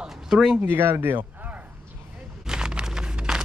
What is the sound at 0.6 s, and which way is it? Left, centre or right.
Speech, right.